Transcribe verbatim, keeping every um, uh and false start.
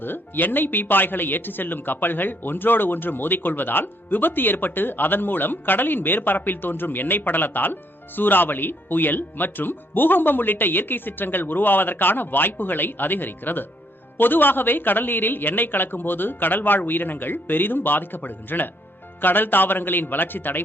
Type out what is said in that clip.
எண்ணெய் பீப்பாய்களை ஏற்றிச் செல்லும் கப்பல்கள் ஒன்றோடு ஒன்று மோதிக்கொள்வதால் விபத்து ஏற்பட்டு அதன் மூலம் கடலின் மேற்பரப்பில் தோன்றும் எண்ணெய் படலத்தால் சூறாவளி, புயல் மற்றும் பூகம்பம் உள்ளிட்ட இயற்கை சீற்றங்கள் உருவாவதற்கான வாய்ப்புகளை அதிகரிக்கிறது. பொதுவாகவே கடல் நீரில் எண்ணெய் கலக்கும்போது கடல்வாழ் உயிரினங்கள் பெரிதும் பாதிக்கப்படுகின்றன. கடல் தாவரங்களின் வளர்ச்சி தடை.